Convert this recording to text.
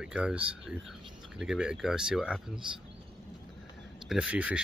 It goes. Gonna give it a go, see what happens. There's been a few fish.